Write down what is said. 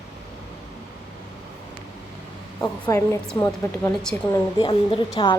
ఒక 5 మినిట్స్ మూత పెట్టుకోవాలి. చికెన్ అనేది అందరూ చాలా.